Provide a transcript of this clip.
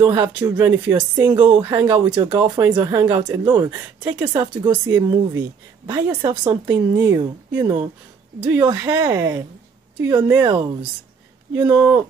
Don't have children, if you're single, hang out with your girlfriends or hang out alone. Take yourself to go see a movie. Buy yourself something new, do your hair, do your nails.